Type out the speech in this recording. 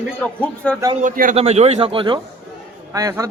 મિત્રો, ખૂબ શ્રદ્ધાળુ અત્યારે તમે જોઈ શકો છો અહીંયા.